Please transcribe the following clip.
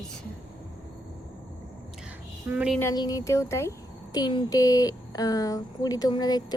মৃণালিনীতেও তাই 3টে কুড়ি তোমরা দেখতে।